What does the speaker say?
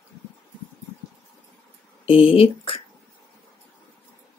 एक।